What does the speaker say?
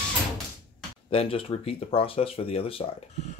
Then just repeat the process for the other side.